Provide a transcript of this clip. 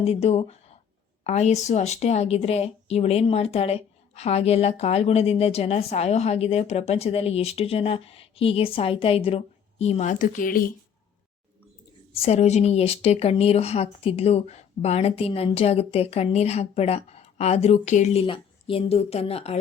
ಬಂದಿದ್ದು ಆಯಸ್ಸು ಅಷ್ಟೇ ಆಗಿದ್ರೆ ಇವಳೇನು ಮಾಡ್ತಾಳೆ? ಹಾಗೆಲ್ಲ ಕಾಲ್ಗುಣದಿಂದ ಜನ ಸಾಯೋ ಹಾಗಿದ್ರೆ ಪ್ರಪಂಚದಲ್ಲಿ ಎಷ್ಟು ಜನ ಹೀಗೆ ಸಾಯ್ತಾ ಇದ್ರು. ಈ ಮಾತು ಕೇಳಿ ಸರೋಜಿನಿ ಎಷ್ಟೇ ಕಣ್ಣೀರು ಹಾಕ್ತಿದ್ಲು. ಬಾಣತಿ ನಂಜಾಗುತ್ತೆ, ಕಣ್ಣೀರು ಹಾಕಬೇಡ, ಆದರೂ ಕೇಳಲಿಲ್ಲ ಎಂದು ತನ್ನ.